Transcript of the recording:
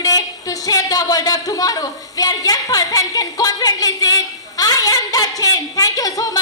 Today to shape the world of tomorrow, where young person can confidently say, "I am the change." Thank you so much.